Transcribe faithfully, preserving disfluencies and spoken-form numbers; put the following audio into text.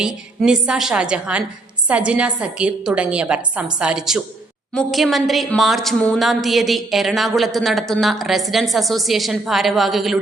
നിസ ഷാജഹാൻ, സജിന സക്കീർ തുടങ്ങിയവർ സംസാരിച്ചു. മുഖ്യമന്ത്രി മാർച്ച് മൂന്നാം തീയതി എറണാകുളത്ത് നടത്തുന്ന റെസിഡൻസ് അസോസിയേഷൻ ഭാരവാഹികളുടെ.